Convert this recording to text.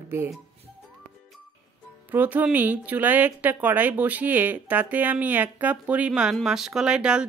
প্রথমেই চুলায় একটা কড়াই বসিয়ে তাতে আমি 1 কাপ পরিমাণ মাসকলাই ডাল।